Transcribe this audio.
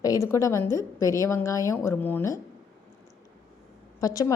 இப்போ இது கூட வந்து பெரிய வெங்காயம் ஒரு 3, பச்சை.